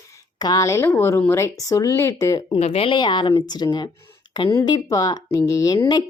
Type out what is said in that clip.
காலையில் ஒரு முறை சொல்லிட்டு உங்கள் வேலையை ஆரம்பிச்சிடுங்க. கண்டிப்பாக நீங்கள் என்ன